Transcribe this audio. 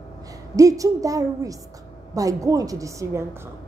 They took that risk by going to the Syrian camp.